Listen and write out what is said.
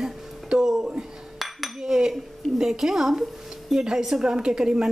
तो ये देखें आप, ये 250 ग्राम के करीब मैंने।